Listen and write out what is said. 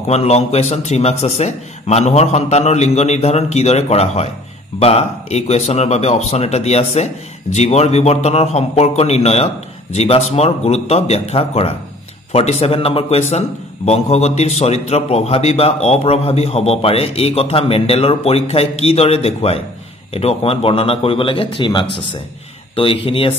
অকণমান long question, 3 marks আছে। মানুহৰ সন্তানৰ লিংগ নিৰ্ধাৰণ কিদৰে কৰা হয়? বা এই কুৱেশ্যনৰ বাবে অপশ্যন এটা দিয়া আছে, জীৱৰ বিৱৰ্তনৰ সম্পৰ্ক নিৰ্ণয়ত জীৱাশ্মৰ গুৰুত্ব ব্যাখ্যা কৰা। 47 নম্বৰ কুৱেশ্যন, বংশগতিৰ চৰিত্ৰ প্ৰভাৱী বা অপ্ৰভাৱী হ'ব পাৰে, এই কথা মেণ্ডেলৰ পৰীক্ষাই কিদৰে দেখুৱায়? এইটো অকণমান বৰ্ণনা কৰিব লাগে, 3 মাৰ্কছ আছে। তো এইখিনি।